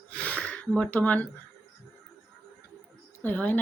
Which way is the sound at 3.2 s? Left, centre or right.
Left.